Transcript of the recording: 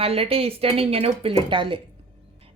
നല്ല ടേസ്റ്റാണ് ഇങ്ങനെ ഉപ്പിലിട്ടാൽ.